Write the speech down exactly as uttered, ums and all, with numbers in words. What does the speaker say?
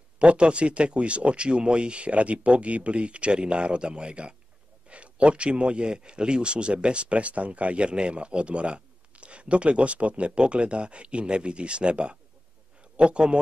Potoci teku iz očiju mojih radi pogiblih kćeri naroda mojega. Oči moje liju suze bez prestanka jer nema odmora, dokle Gospod ne pogleda i ne vidi s neba. Oko moje